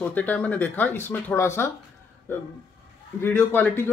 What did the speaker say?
सोते टाइम मैंने देखा इसमें थोड़ा सा वीडियो क्वालिटी जो।